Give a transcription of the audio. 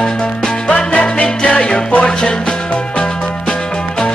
But let me tell your fortune.